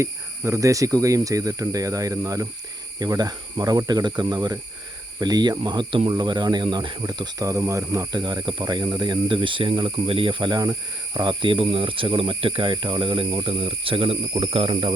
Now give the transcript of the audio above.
നിർദ്ദേശിക്കുകയും ചെയ്തിട്ടുണ്ട്. ഏതായിരുന്നാലും ഇവിടെ മറവിട്ട് കിടക്കുന്നവർ വലിയ മഹത്വമുള്ളവരാണ് എന്നാണ് ഇവിടുത്തെ ഉസ്താദുമാരും നാട്ടുകാരൊക്കെ പറയുന്നത്. എന്ത് വിഷയങ്ങൾക്കും വലിയ ഫലമാണ്. റാത്തീബും നേർച്ചകളും മറ്റൊക്കെ ആയിട്ട് ആളുകൾ ഇങ്ങോട്ട് നേർച്ചകൾ കൊടുക്കാറുണ്ട്.